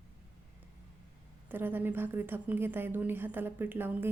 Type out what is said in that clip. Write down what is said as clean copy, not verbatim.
तर आता मी भाकरी थापून घेत आहे. दोन्ही हाताला पीठ लावून.